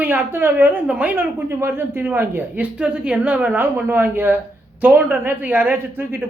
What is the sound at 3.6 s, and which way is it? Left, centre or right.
Speech, right.